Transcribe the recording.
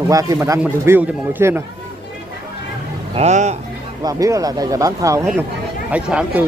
Qua khi mà đăng mình review cho mọi người xem nè. Đó, và biết là đây là bán thao hết luôn, hải sản tươi.